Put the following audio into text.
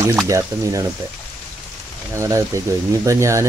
ഇല്ലാത്ത മീനാണ് ഇപ്പം. ഞങ്ങളുടെ അകത്തേക്ക് പോയി. ഇനിയിപ്പം ഞാൻ.